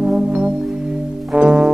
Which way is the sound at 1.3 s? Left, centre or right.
Centre.